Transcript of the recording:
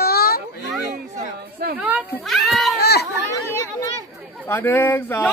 หนึ่ง สอง สาม หนึ่ง สอง